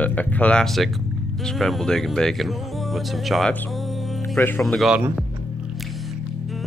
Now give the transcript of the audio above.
A classic scrambled egg and bacon with some chives, fresh from the garden.